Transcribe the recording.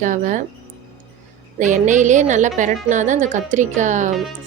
இந்த எண்ணெயிலே நல்லா பெரட்டினா தான் அந்த கத்திரிக்காய்.